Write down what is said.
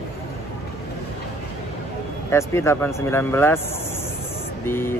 SP819 di